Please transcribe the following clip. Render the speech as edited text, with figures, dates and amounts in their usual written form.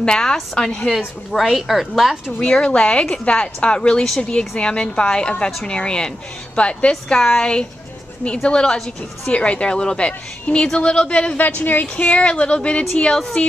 Mass on his right or left rear leg that really should be examined by a veterinarian. But this guy needs a little, as you can see it right there a little bit, he needs a little bit of veterinary care, a little bit of TLC.